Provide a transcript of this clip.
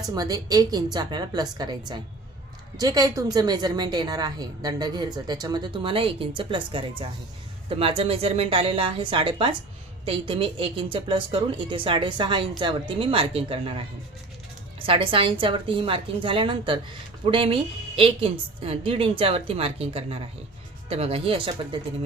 मध्ये 1 इंच आपल्याला प्लस करायचं आहे. जे काही तुमचं मेजरमेंट येणार आहे दंडघेरचं, त्याच्यामध्ये तुम्हाला 1 इंच प्लस करायचं आहे. तर माझं मेजरमेंट आलेलं आहे 5.5, तर इथे मी 1 इंच प्लस करून इथे 6.5 इंचावरती मी मार्किंग करणार आहे. 6.5 इंचावरती ही मार्किंग झाल्यानंतर पुढे मी 1 इंच, 1.5 इंचावरती मार्किंग करणार आहे. तर बघा, ही अशा पद्धतीने मी.